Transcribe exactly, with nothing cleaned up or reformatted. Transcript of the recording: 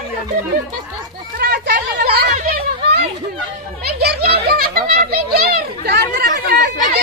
Terus jangan lepas. Pinggirnya jangan tengah, pinggir. Jangan terus.